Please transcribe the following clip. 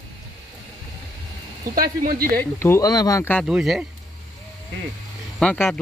Tu tá filmando direito? Tu, não, vai arrancar dois, é? Vai arrancar.